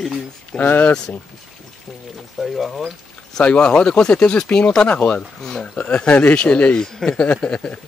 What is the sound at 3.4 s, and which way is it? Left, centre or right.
Speech, left.